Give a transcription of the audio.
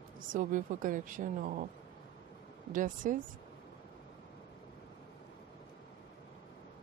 So beautiful collection of dresses.